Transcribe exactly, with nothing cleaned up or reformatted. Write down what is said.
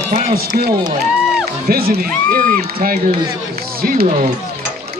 Final score, visiting Erie Tigers zero.